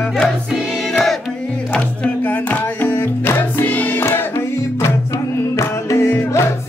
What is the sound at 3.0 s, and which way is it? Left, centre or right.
Music, left.